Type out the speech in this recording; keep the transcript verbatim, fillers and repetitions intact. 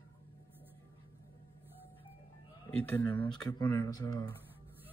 Y tenemos que poner, o sea,